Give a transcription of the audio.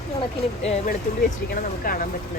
കണക്കിന് വെളുത്തുള്ളി വെച്ചിരിക്കണം നമുക്ക് കാണാൻ പറ്റുന്നത്.